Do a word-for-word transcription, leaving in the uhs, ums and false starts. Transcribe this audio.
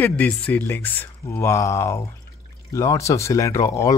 Look at these seedlings. Wow. Lots of cilantro all.